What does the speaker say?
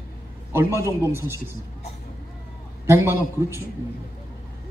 얼마 정도면 사시겠습니까? 100만 원. 그렇죠.